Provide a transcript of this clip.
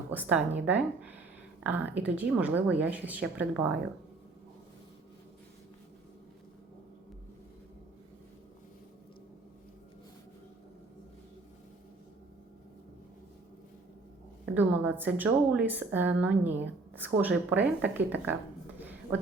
Останній день, і тоді, можливо, я щось ще придбаю. Я думала, це Джоуліс, але ні. Схожий принт, такий така.